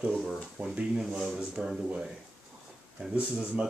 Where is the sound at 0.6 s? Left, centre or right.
Right.